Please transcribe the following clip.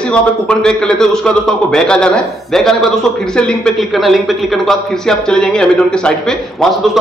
वहां पे coupon click कर लेते हैं, उसके बाद दोस्तों आपको बैक आ जाना है। बैक आने के बाद दोस्तों फिर से लिंक पे क्लिक करना है। लिंक पे क्लिक करने के बाद फिर से आप चले जाएंगे अमेज़न के साइट पे। वहां से दोस्तों।